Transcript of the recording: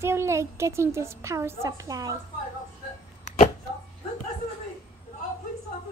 Feel like getting this power supply.